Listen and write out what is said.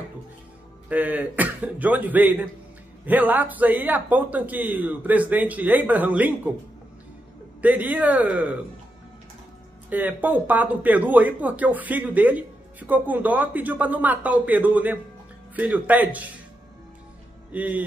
De onde veio, né? Relatos aí apontam que o presidente Abraham Lincoln teria poupado o peru aí porque o filho dele ficou com dó e pediu para não matar o peru, né? Filho Ted. E